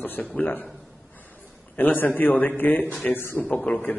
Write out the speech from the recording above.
Secular, en el sentido de que es un poco lo que